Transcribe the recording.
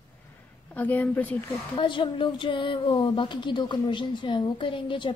आगे हम प्रोसीड करते हैं। आज हम लोग जो है वो बाकी की दो कन्वर्जन जो है वो करेंगे।